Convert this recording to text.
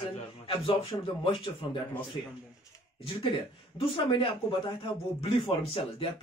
Absorption of the moisture from the atmosphere. Is it clear? दूसरा मैंने आपको बताया था वो bulliform cells, they are.